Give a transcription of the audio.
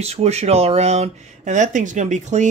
Swish it all around, and that thing's going to be clean.